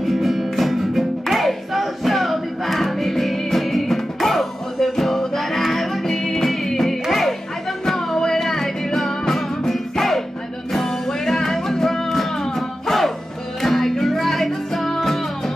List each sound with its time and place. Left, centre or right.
0.0 s music: centre
12.1 s music: centre